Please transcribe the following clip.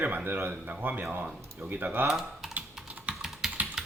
만들어야 된다고 하면 여기다가.